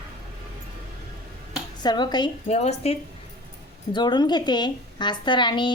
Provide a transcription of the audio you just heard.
सर्व काही व्यवस्थित जोडून घेते. अस्तर आणि.